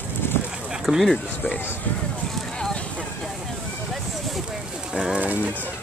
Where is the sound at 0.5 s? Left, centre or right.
Centre.